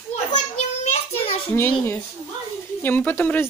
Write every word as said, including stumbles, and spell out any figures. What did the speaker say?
Хоть не вместе наши Не-не. Не, мы потом раз.